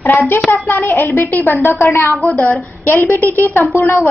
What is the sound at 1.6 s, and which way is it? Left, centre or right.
Speech, left.